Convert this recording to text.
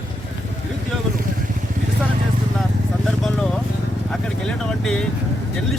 నిరుద్యోగులు నిరసన చేస్తున్న సందర్భంలో అక్కడికి వెళ్ళినటువంటి జర్నలిస్ట్.